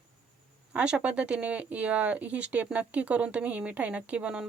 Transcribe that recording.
अशा पद्धतीने ही स्टेप नक्की करून तुम्ही ही मिठाई नक्की बनवून.